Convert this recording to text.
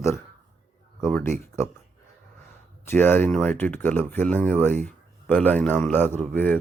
Kabaddi cup 4 invited club खेलेंगे भाई। पहला इनाम लाख रुपए।